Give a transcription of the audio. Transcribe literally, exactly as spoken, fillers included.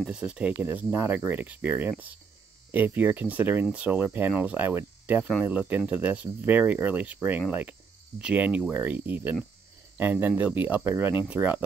This has taken is not a great experience. If you're considering solar panels, I would definitely look into this very early spring, like January even, and then they'll be up and running throughout the